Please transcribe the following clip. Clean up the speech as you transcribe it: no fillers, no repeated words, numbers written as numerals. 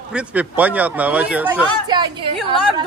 В принципе, понятно вообще все. И.